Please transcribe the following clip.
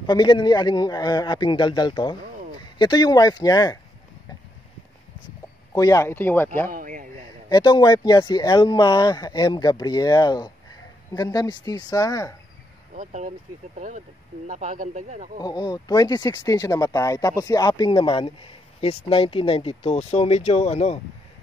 Pamilya na ni Aling Aping Daldal to. Oo. Ito yung wife niya. Kuya, ito yung wife niya? Oo, yan. Itong wife niya si Elma M. Gabriel. Ang ganda, mistisa. Oo, talaga mistisa talaga. Napakaganda yan ako. Oo, 2016 siya namatay. Tapos si Aping naman is 1992. So medyo ano,